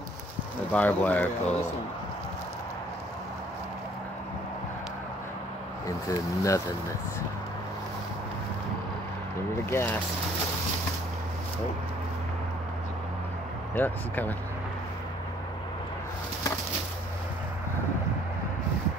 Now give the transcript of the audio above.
The barbed wire pole into nothingness. Give it the gas. Oh. Yeah, she's coming.